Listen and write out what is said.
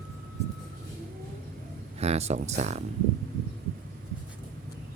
523